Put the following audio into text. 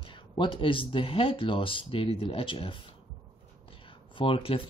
What is the head loss؟ يريد ال HF for.